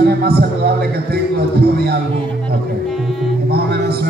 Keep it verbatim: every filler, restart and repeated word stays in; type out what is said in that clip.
Más saludable que tengo de todo mi álbum. Okay. Y más o menos.